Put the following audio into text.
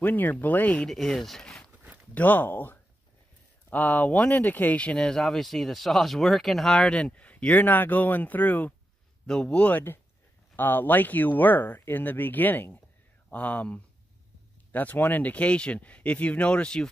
When your blade is dull, one indication is obviously the saw's working hard and you're not going through the wood like you were in the beginning. That's one indication. If you've noticed you've